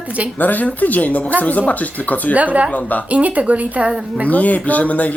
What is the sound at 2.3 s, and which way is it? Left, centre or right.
Speech, right.